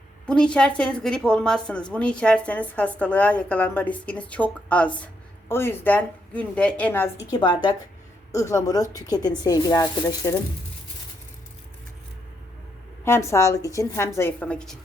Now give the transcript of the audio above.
Bunu içerseniz grip olmazsınız. Bunu içerseniz hastalığa yakalanma riskiniz çok az. O yüzden günde en az 2 bardak ıhlamuru tüketin sevgili arkadaşlarım. Hem sağlık için hem zayıflamak için.